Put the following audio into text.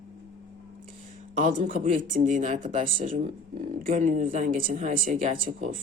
Aldım kabul ettim deyin arkadaşlarım. Gönlünüzden geçen her şey gerçek olsun.